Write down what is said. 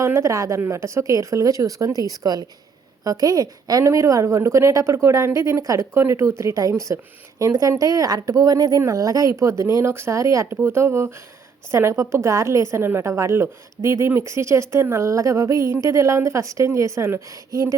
ఉన్నది రాదనమాట. సో కేర్ఫుల్గా చూసుకొని తీసుకోవాలి. ఓకే, అండ్ మీరు వండుకునేటప్పుడు కూడా అండి దీన్ని కడుక్కోండి 2-3 టైమ్స్. ఎందుకంటే అరటి పువ్వు అనేది నల్లగా అయిపోద్ది. నేను ఒకసారి అరటి పువ్వుతో శనగపప్పు గారెలు వేసాను అనమాట, వడలు. ఇది మిక్సీ చేస్తే నల్లగా, బాబా ఏంటిది ఎలా ఉంది, ఫస్ట్ టైం చేశాను, ఏంటి.